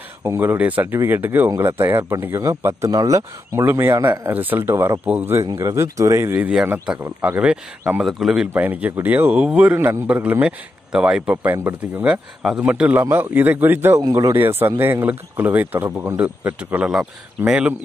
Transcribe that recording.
உங்களுடைய சர்டிஃபிகேட்டுக்கு உங்களை தயார் பண்ணிக்கோங்க. 10 நாளில் முழுமையான ரிசல்ட் வரப்போகுதுங்கிறது துறை ரீதியான தகவல். ஆகவே நமது குழுவில் பயணிக்கக்கூடிய ஒவ்வொரு நண்பர்களுமே இந்த வாய்ப்பை பயன்படுத்திக்கோங்க. அது மட்டும் இல்லாமல் இதை குறித்த உங்களுடைய சந்தேகங்களுக்கு குழுவை தொடர்பு கொண்டு பெற்றுக்கொள்ளலாம். மேலும்.